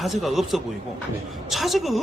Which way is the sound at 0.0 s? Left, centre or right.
Centre.